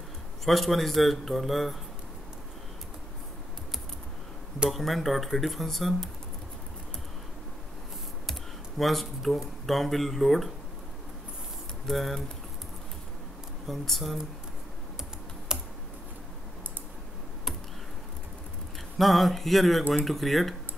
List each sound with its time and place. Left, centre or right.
0.5 s speech: centre
4.6 s speech: centre
8.3 s speech: centre
11.9 s speech: centre
13.7 s speech: centre
15.5 s computer keyboard: centre
18.9 s speech: centre